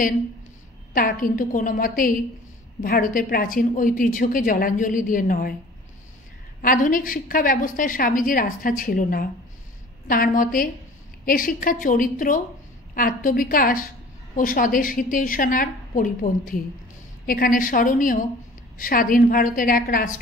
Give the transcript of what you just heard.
তা কিন্তু কোনো মতেই ভারতের প্রাচীন ঐতিহ্যকে জলাঞ্জলি দিয়ে নয়। আধুনিক শিক্ষা ব্যবস্থায় স্বামীজির আস্থা ছিল না। তার মতে এ শিক্ষা চরিত্র, আত্মবিকাশ ও স্বদেশ হিতৈষণার পরিপন্থী। এখানে স্মরণীয় স্বাধীন ভারতের এক রাষ্ট্র।